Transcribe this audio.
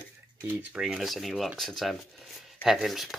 He's bringing us any luck since I have him.